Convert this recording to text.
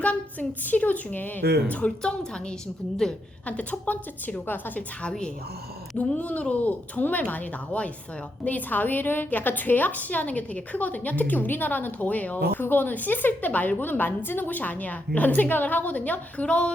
불감증 치료 중에 절정장애이신 분들한테 첫 번째 치료가 사실 자위예요. 논문으로 정말 많이 나와 있어요. 근데 이 자위를 약간 죄악시하는 게 되게 크거든요. 특히 우리나라는 더해요. 그거는 씻을 때 말고는 만지는 곳이 아니야 라는 생각을 하거든요. 그런